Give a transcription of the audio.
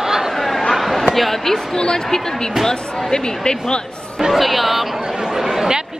Yeah, these school lunch pizzas be bust. They bust. So y'all, that pizza.